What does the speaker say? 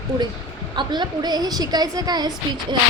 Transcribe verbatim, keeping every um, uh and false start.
पुढे आपल्याला पुढे हे शिकायचं काय आहे स्पीच.